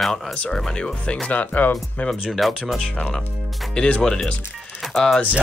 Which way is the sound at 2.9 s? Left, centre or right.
Centre.